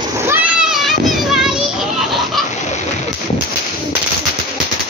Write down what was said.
Bye, everybody.